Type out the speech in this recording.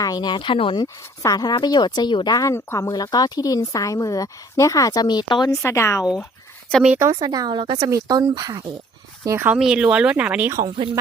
นะถนนสาธารณประโยชน์จะอยู่ด้านขวามือแล้วก็ที่ดินซ้ายมือเนี่ยค่ะจะมีต้นสะเดา จะมีต้นสะเดาแล้วก็จะมีต้นไผ่ เนี่ยเขามีรั้วลวดหนามอันนี้ของเพื่อน